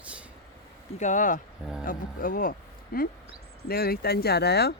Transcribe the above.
이거 여보, 응? 내가 왜 딴지 알아요?